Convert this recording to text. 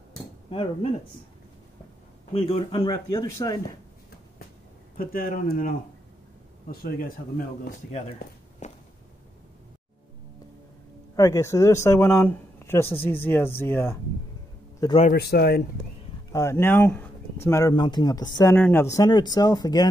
Matter of minutes. I'm going to go and unwrap the other side, put that on, and then I'll show you guys how the metal goes together. Alright guys, so the other side went on just as easy as the driver's side. Now it's a matter of mounting up the center. Now the center itself, again,